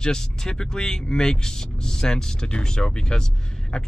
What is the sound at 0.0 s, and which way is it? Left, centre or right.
Speech, centre.